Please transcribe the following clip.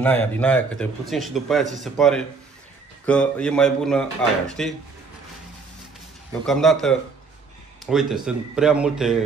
Aia, din aia câte puțin și după aia ți se pare că e mai bună aia, știi? Deocamdată, uite, sunt prea multe.